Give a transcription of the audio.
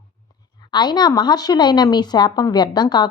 అయినా మహర్షులైన మీ శాపం వ్యర్థం.